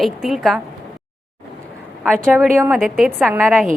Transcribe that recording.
ऐकतील का? आजच्या व्हिडिओमध्ये तेच सांगणार आहे.